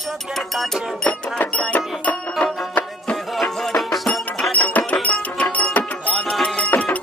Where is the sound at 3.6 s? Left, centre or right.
Centre.